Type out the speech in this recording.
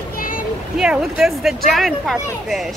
Yeah, look, there's the giant puffer fish.